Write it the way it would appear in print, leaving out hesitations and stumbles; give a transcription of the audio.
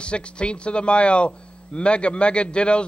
16th of the mile. Mega Mega Ditto's